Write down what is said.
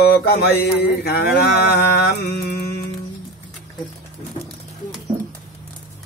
कमै खाणाम।